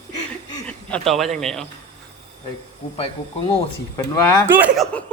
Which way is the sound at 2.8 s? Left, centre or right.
Left.